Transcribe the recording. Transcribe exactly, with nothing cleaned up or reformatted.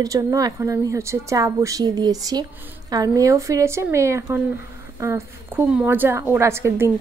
এর জন্য এখন আমি হচ্ছে চা বসিয়ে দিয়েছি। আর মেয়েও ফিরেছে, মেয়ে এখন খুব মজা ওর আজকের দিন।